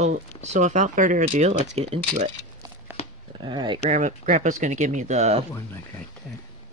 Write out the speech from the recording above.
So without further ado, let's get into it. Alright, Grandpa's going to give me the Put one like right there.